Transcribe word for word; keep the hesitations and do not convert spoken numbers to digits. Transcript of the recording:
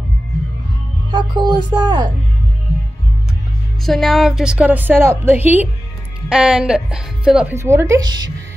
How cool is that? So now I've just got to set up the heat and fill up his water dish.